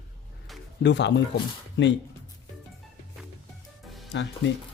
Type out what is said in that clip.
ดูฝ่ามือผมนี่ อ่ะ นี่